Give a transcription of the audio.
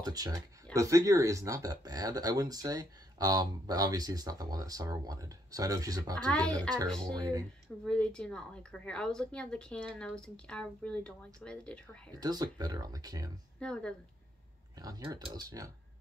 To check. Yeah. The figure is not that bad, I wouldn't say. But obviously it's not the one that Summer wanted. So I know she's about to give it a terrible rating. I really do not like her hair. I was looking at the can and I was thinking, I really don't like the way they did her hair. It does look better on the can. No, it doesn't. On here it does, yeah.